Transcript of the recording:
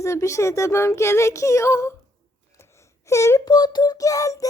Size bir şey demem gerekiyor. Harry Potter geldi.